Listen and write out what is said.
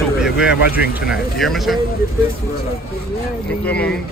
You're going to have a drink tonight. You hear me, sir? Look, man.